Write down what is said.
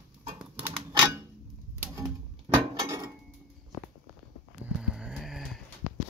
Alright.